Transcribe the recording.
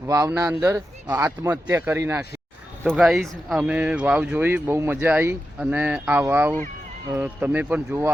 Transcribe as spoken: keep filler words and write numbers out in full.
વાવના અંદર આત્મહત્યા કરી નાખી. તો ગાઈઝ, અમે વાવ જોઈ, બહુ મજા આવી અને આ વાવ અ, તમે પણ જોવા.